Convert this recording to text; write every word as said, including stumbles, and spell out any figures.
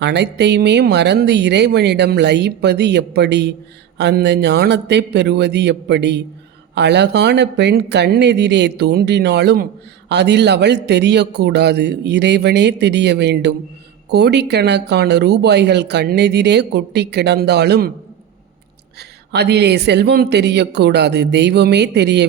அனைத்தையுமே மறந்து இறைவனிடம் லயிப்பது எப்படி? அந்த ஞானத்தை பெறுவது எப்படி? அழகான பெண் கண்ணெதிரே தோன்றினாலும் அதில் அவள் தெரியக்கூடாது, இறைவனே தெரிய வேண்டும். கோடிக்கணக்கான ரூபாய்கள் கண்ணெதிரே கொட்டி கிடந்தாலும் அதிலே செல்வம் தெரியக்கூடாது, தெய்வமே தெரிய.